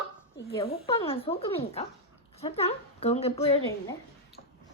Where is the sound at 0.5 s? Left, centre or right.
Centre.